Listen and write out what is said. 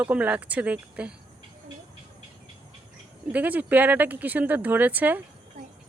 রকম লাগছে দেখতে। দেখেছিস পেয়ারাটা কি কি সুন্দর ধরেছে?